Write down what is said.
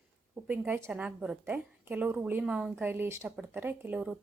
ಉಪ್ಪಿನಕಾಯಿ ಚೆನ್ನಾಗಿ ಬರುತ್ತೆ. ಕೆಲವರು ಹುಳಿ ಮಾವಿನಕಾಯಿಲಿ ಇಷ್ಟಪಡ್ತಾರೆ, ಕೆಲವರು.